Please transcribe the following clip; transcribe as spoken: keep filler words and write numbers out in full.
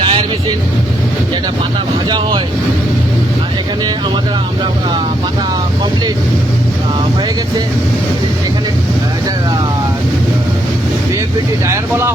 Dryer machine, যেটা পাতা ভাজা হয়। আর এখানে আমাদের আমরা আহ, পাতা কমপ্লিট হয়ে গেছে। এখানে আহ, এটা বিএফবিটি ড্রায়ার বলা।